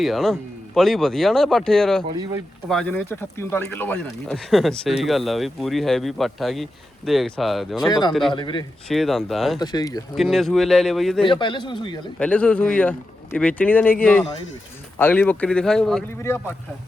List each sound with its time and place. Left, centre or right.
0.0 s speech: centre
7.9 s speech: centre
8.9 s speech: centre
9.6 s speech: centre
10.2 s speech: centre
11.2 s speech: left
12.2 s speech: centre